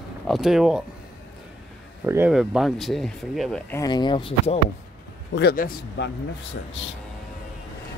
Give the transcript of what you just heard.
I'll tell you what, forget about Banksy, forget about anything else at all. Look at this magnificence.